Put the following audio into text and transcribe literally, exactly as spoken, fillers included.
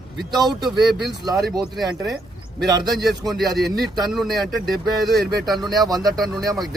Without వే bills lorry పోతున్నాయి అంటేనే మీరు అర్థం చేసుకోండి, అది ఎన్ని టన్నులు ఉన్నాయంటే డెబ్బై ఐదు ఎనభై టన్నులు ఉన్నాయా, వంద టన్నులు ఉన్నాయా మాకు.